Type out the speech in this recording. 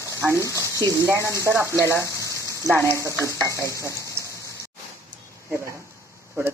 आणि शिजल्यानंतर आपल्याला दाण्याचं कूट टाकायचं आहे. हे बघा, थोडं.